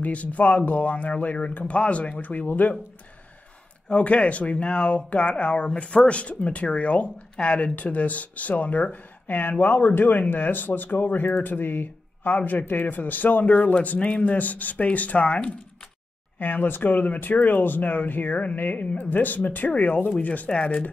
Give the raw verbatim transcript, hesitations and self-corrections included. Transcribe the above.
Decent fog glow on there later in compositing, which we will do. Okay, so we've now got our first material added to this cylinder. And while we're doing this, let's go over here to the object data for the cylinder. Let's name this space-time. And let's go to the materials node here and name this material that we just added.